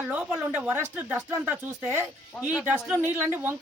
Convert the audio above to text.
లోపల ఉండే worst dust అంతా చూస్తే ఈ డస్ట్ నీళ్ళన్నీ వంక.